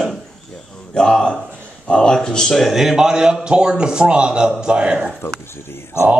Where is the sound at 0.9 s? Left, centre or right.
Centre.